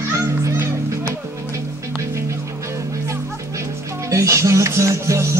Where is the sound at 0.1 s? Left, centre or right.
Right.